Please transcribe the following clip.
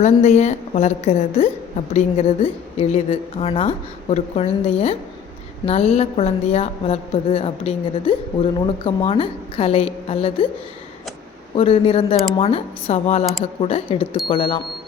குழந்தைய வளர்க்கிறது அப்படிங்கிறது எளிது. ஆனால் ஒரு குழந்தைய நல்ல குழந்தையாக வளர்ப்பது அப்படிங்கிறது ஒரு நுணுக்கமான கலை அல்லது ஒரு நிரந்தரமான சவாலாக கூட எடுத்துக்கொள்ளலாம்.